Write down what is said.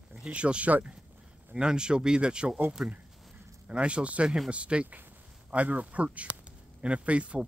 And he shall shut, and none shall be that shall open. And I shall set him a stake, either a perch in a faithful.